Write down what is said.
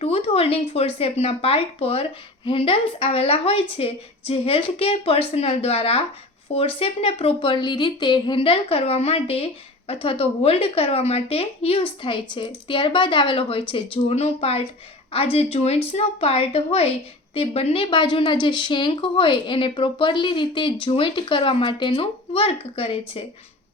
Tooth holding ફોર્સેપના part પર handles આવેલા હોય છે, જે health care personal દ્વારા ફોર્સેપને પ્રોપરલી રીતે હેન્ડલ કરવા માટે અથવા તો હોલ્ડ કરવા માટે યુઝ થાય છે. ત્યારબાદ આવેલો હોય છે જોનો પાર્ટ. આ જે જોઈન્ટ્સનો પાર્ટ હોય તે બંને બાજુના જે શેન્ક હોય એને પ્રોપરલી રીતે જોઈન્ટ કરવા માટેનું વર્ક કરે છે.